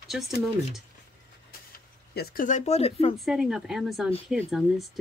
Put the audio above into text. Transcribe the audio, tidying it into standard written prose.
Just a moment. Yes, because I bought it from setting up Amazon Kids on this.